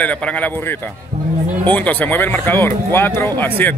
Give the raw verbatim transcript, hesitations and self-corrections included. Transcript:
Le paran a la burrita. Punto, se mueve el marcador. cuatro a siete.